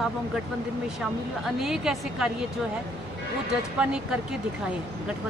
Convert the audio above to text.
अब हम गठबंधन में शामिल हुए। अनेक ऐसे कार्य जो है वो जजपा ने करके दिखाए हैं। गठबंधन।